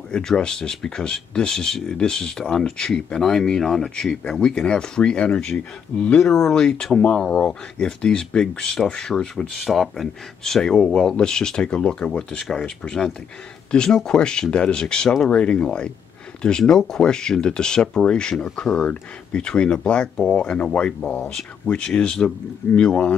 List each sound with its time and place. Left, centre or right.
0.1 s speech: centre